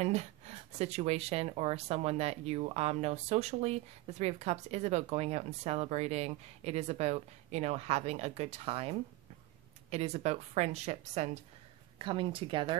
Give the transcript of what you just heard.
Situation or someone that you know socially. The Three of Cups is about going out and celebrating. It is about, you know, having a good time. It is about friendships and coming together.